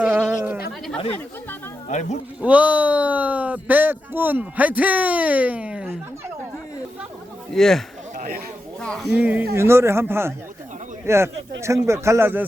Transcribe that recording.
와, 백군 화이팅! 예. 이 노래 한 판. 예, 청백 갈라졌.